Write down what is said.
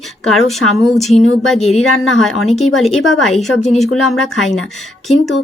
কারো শামুক, ঝিনুক বা গেরি রান্না হয়, অনেকেই বলে এ বাবা এইসব জিনিসগুলো আমরা খাই না, কিন্তু।